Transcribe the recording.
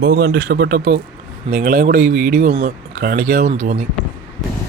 സംഭവം കണ്ട് ഇഷ്ടപ്പെട്ടപ്പോൾ നിങ്ങളെയും കൂടെ ഈ വീഡിയോ ഒന്ന് കാണിക്കാമെന്ന് തോന്നി.